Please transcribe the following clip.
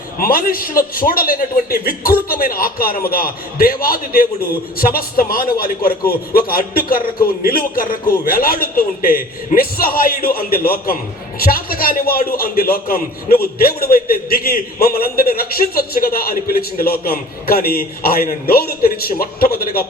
మనుషులు చూడలేనటువంటి వికృతమైన ఆకారముగా దేవాది దేవుడు సమస్త మానవాళి కొరకు ఒక అడ్డు కర్రకు నిలువు కర్రకు వేలాడుతూ ఉంటే నిస్సహాయుడు అంది లోకం, చేతకాని వాడు అంది లోకం, నువ్వు దేవుడు అయితే దిగి మమ్మల్ని అందరినీ రక్షించవచ్చు కదా అని పిలిచింది లోకం. కానీ ఆయన నోరు తెరిచి మొట్టమొదటిగా